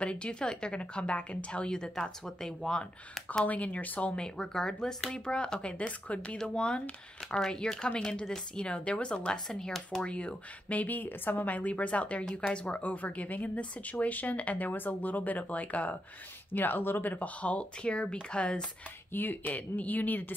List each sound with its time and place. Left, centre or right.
0.0 s a woman's voice: left
3.4 s a woman's voice: left
4.4 s a woman's voice: centre; by 16.0 s left
16.5 s a woman's voice: left
19.1 s speech: left